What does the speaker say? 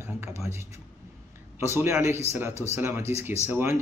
Kan qabaa jechuudha. Rasuulli alayhi salaatu wassalaam hadiis keessa waan.